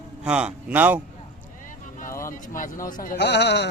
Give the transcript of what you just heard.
हां, नाव? नाव आमचं, माझं नाव सांगा.